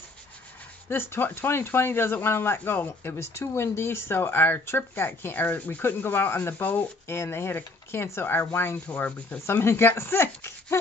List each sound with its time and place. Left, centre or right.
0.8 s speech: left
9.5 s speech: left